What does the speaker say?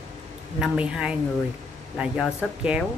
52 người là do xốp chéo.